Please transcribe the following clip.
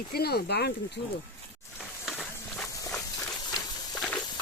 తిను, బాగుంటుంది చూడు.